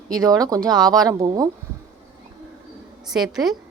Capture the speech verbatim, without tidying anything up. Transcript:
இதோட கொஞ்சம் ஆவாரம் பூவும் சேர்த்து.